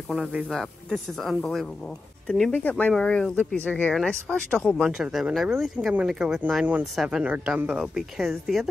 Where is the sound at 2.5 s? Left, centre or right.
Left.